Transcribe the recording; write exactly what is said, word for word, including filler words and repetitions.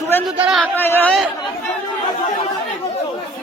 শুভেন্দু তারা।